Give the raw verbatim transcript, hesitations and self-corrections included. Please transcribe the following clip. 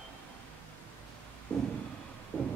(no speech)